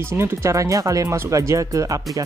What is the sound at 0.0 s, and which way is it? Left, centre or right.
Speech, right.